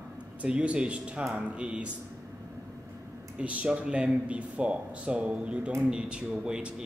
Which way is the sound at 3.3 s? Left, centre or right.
Centre.